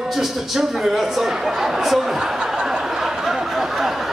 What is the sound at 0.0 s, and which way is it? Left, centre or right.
Speech, centre.